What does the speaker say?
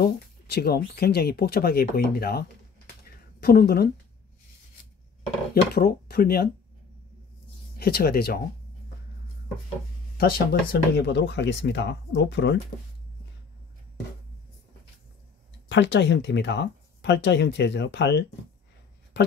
지금 굉장히 복잡하게 보입니다. 푸는 거는 옆으로 풀면 해체가 되죠. 다시 한번 설명해 보도록 하겠습니다. 로프를 팔자 형태입니다. 팔자 형태죠. 팔자.